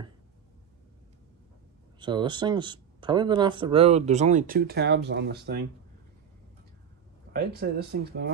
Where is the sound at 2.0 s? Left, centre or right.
Centre.